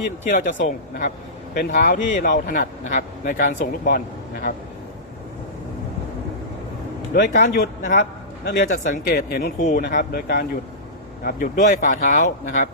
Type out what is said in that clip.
ที่เราจะส่งนะครับ เป็นเท้าที่เราถนัดนะครับในการส่งลูกบอลนะครับ โดยการหยุดนะครับ นักเรียนจะสังเกตเห็นคุณครูนะครับ โดยการหยุดนะครับหยุดด้วยฝ่าเท้านะครับ